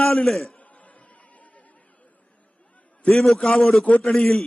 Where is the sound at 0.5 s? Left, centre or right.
Left.